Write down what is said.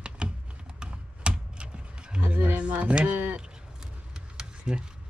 外れます。ね。ですね。